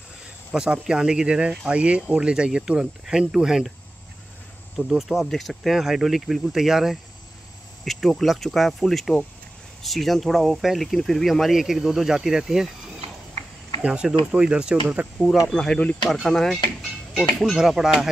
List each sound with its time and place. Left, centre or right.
0.5 s speech: centre
4.7 s speech: centre
13.8 s speech: centre
15.2 s speech: left
15.5 s speech: centre